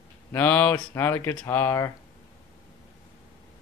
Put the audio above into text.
No, it's not a guitar.